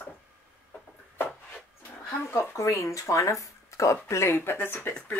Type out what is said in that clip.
I haven't got green twine, I've got a blue, but there's a bit of blue.